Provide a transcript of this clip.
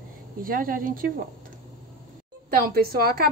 E já já a gente volta. Então, pessoal, acabou.